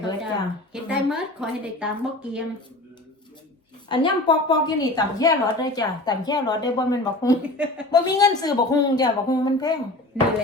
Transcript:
เบิดจ้ะ เฮ็ดได้หมดขอให้ได้ตังค์บ่เกียง อันย่ำปอกปอกอยู่นี่ตำแค่รอดได้จ้ะตำแค่รอดได้บ่แม่นบักฮุง บ่มีเงินซื้อบักฮุงจ้ะบักฮุงมันแพง นี่แหละ